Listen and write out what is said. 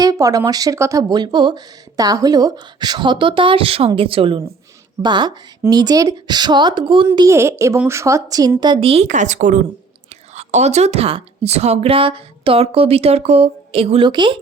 পরামর্শের কথা বলবো তা হলো সততার সঙ্গে চলুন বা নিজের সৎ গুণ দিয়ে এবং সৎ চিন্তা দিয়েই কাজ করুন। অযথা ঝগড়া, তর্ক বিতর্ক এগুলোকে।